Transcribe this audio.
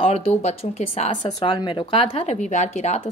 और दो बच्चों के साथ ससुराल में रुका था। रविवार की रात।